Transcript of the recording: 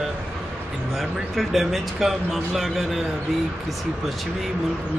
Environmental damage का मामला अगर अभी किसी पश्चिमी मुल्क में।